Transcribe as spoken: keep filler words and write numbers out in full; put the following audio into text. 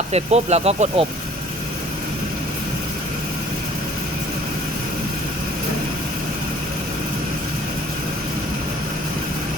เสร็จปุ๊บเราก็กดอบ